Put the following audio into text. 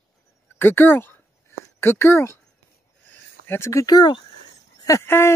Good girl. Good girl. That's a good girl. Hey.